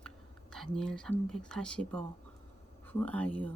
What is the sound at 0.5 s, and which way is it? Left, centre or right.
Speech, centre.